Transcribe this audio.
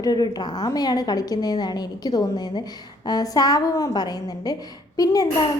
ഒരു ഡ്രാമയാണ് കളിക്കുന്നതെന്നാണ് എനിക്ക് തോന്നുന്നതെന്ന് സാബുമോൻ പറയുന്നുണ്ട്. പിന്നെന്താണെന്ന്.